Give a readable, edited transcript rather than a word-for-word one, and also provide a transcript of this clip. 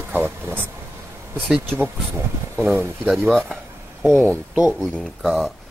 変わってます。スイッチボックスもこのように左はホーンとウインカー。